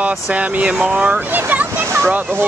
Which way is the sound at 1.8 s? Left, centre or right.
Right.